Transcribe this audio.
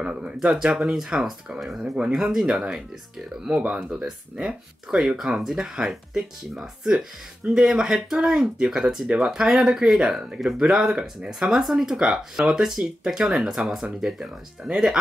なと思う。The Japanese House とかもありますね。これは日本人ではないんですけれども、バンドですね。とかいう感じで入ってきます。で、まあ、ヘッドラインっていう形では、タイラー・クリエイターなんだけど、ブラーとかですね、サマソニとか、私行った去年のサマソニ出てましたね。で、